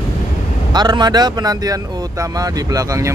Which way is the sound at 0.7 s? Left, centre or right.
Centre.